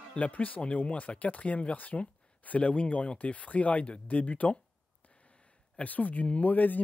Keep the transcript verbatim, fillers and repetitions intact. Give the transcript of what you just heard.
La Plus en est au moins à sa quatrième version, c'est la wing orientée freeride débutant. Elle souffre d'une mauvaise